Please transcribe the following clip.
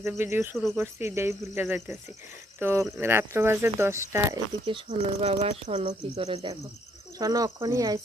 Video শুরু করছি এটাই ভুলে যাইতেছি। তো রাত্র বাজে 10টা। এদিকে সোনুর বাবা সোনু কি করে দেখো, সোনু এখনই আইছে।